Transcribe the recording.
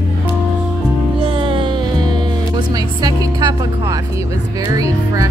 Yay! It was my second cup of coffee. It was very fresh.